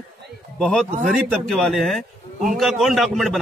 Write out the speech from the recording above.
बहुत गरीब तबके वाले हैं, उनका कौन डॉक्यूमेंट बना।